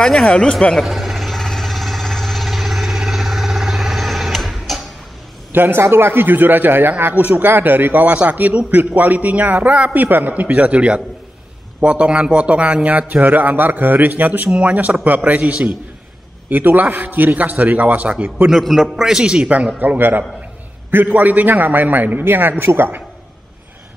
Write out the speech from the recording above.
Halus banget. Dan satu lagi jujur aja yang aku suka dari Kawasaki itu build quality-nya rapi banget nih, bisa dilihat. Potongan-potongannya, jarak antar garisnya itu semuanya serba presisi. Itulah ciri khas dari Kawasaki, bener-bener presisi banget kalau nggarap. Build quality-nya nggak main-main, ini yang aku suka.